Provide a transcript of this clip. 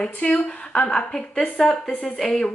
Too. I picked this up. This is a